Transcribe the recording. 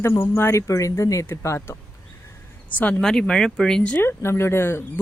மும்மாரி பொழிந்து நேற்று பார்த்தோம். ஸோ அந்த மாதிரி மழை பொழிஞ்சு நம்மளோட.